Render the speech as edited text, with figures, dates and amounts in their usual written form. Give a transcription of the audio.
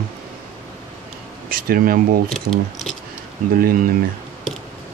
Четырьмя болтиками длинными.